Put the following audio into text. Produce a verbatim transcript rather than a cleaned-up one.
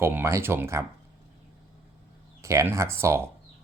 ลมมาให้ชมครับ แขนหักศอก